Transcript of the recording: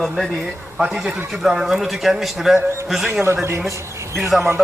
Dediği Hatice Kübra'nın ömrü tükenmişti ve hüzün yılı dediğimiz bir zamanda.